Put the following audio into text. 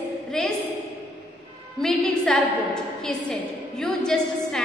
Race meetings are good, he said. You just stand.